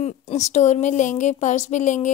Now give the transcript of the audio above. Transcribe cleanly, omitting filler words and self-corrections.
Store में लेंगे, purse भी लेंगे।